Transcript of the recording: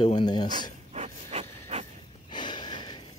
Doing this.